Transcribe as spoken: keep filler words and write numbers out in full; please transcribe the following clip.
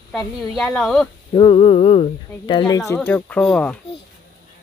Ta liu ya lo. Ừ ừ ừ, ta li chỉ cho khô.